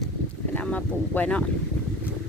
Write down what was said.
เพิ่นเอามาปลูกไว้เนาะ